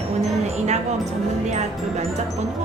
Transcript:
오늘 인하공업 전문대학교 면접 본 후.